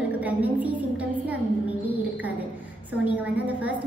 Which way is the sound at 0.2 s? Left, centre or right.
Centre.